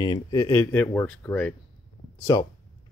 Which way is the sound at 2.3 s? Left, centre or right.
Centre.